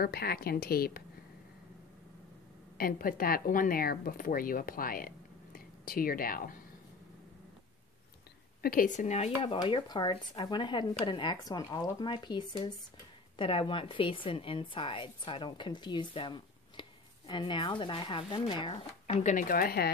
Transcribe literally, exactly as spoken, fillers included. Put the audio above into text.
Packing tape and put that on there before you apply it to your dowel. Okay, so now you have all your parts. I went ahead and put an X on all of my pieces that I want facing inside so I don't confuse them. And now that I have them there, I'm gonna go ahead.